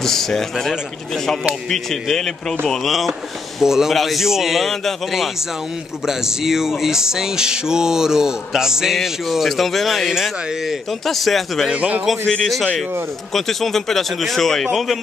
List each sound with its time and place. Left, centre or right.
0.0 s a man's voice: centre
3.5 s music: centre
3.9 s a man's voice: centre
4.6 s a man's voice: centre
6.0 s music: centre
8.9 s a man's voice: centre
10.5 s music: centre
10.9 s a man's voice: centre
11.7 s a man's voice: right
13.3 s a man's voice: centre